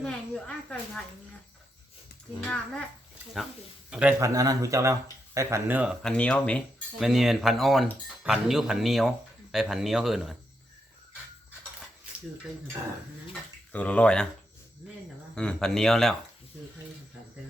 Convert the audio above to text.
แม่อยู่อ้าไก่ไผ่นี่นะ กินงามแม่ ไก่พันธุ์อันนั้นรู้จักแล้วไก่พันธุ์เนื้อพันธุ์เหนียวไหมมันนี่เป็นพันธุ์อ่อนพันธุ์ยิ้วพันธุ์เหนียวไก่พันธุ์เหนียวคือหน่อย คือเป็นผักนะ ตัวละ100นะ แม่นแต่ว่า อืมพันธุ์เหนียวแล้ว คือใครผักแต่